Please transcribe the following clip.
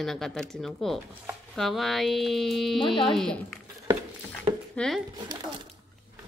な形の子。かわいい。まだあるじゃん。え？